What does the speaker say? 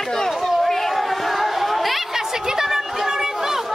Έχασε και ήταν όλη την ώρα εδώ.